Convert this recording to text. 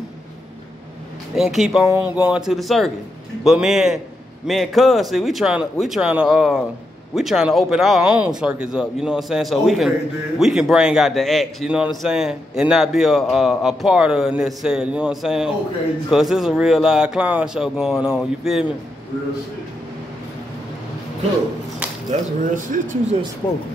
Then keep on going to the circus. But me and Cuz, see, we trying to open our own circus up, you know what I'm saying? So we can bring out the acts, you know what I'm saying? And not be a part of it necessarily, you know what I'm saying? Okay. Cause there's a real live clown show going on, you feel me? Real shit. Cuz, that's real shit you just spoken.